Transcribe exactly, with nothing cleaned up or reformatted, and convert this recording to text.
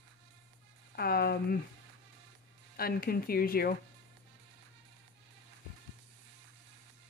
um, unconfuse you.